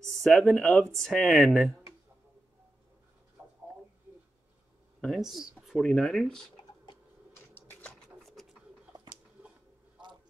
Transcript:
7 of 10. Nice. 49ers.